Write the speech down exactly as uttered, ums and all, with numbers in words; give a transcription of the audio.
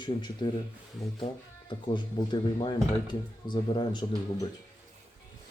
Чотири болта. Також болти виймаємо, гайки забираємо, щоб не згубити.